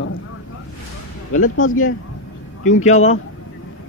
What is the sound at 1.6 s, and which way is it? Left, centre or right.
Speech, left.